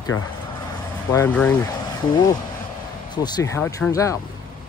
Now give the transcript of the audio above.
A Flandering pool. So we'll see how it turns out.